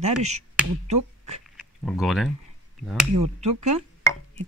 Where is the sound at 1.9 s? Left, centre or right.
Centre.